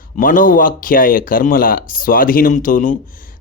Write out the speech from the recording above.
మనోవాక్యాయ కర్మల స్వాధీనంతోనూ.